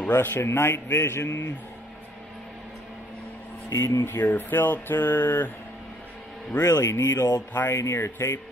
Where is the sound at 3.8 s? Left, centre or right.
Left.